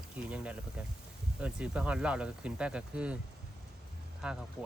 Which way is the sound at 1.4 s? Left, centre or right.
Centre.